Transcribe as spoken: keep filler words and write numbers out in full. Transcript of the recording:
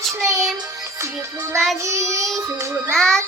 Світлу надію на.